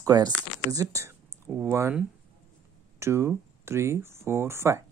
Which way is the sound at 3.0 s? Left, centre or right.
Right.